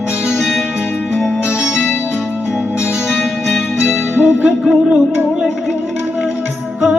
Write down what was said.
മുഖക്കുരു മുളയ്ക്കുന്ന.